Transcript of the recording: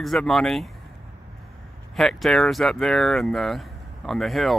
Of money, hectares up there on the hill.